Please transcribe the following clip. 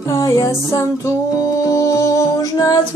A ja sam tužna.